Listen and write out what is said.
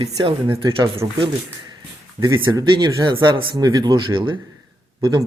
Обіцяли, не в той час зробили. Дивіться, людині вже зараз ми відложили. Будемо.